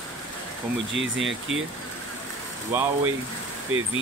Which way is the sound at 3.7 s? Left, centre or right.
Right.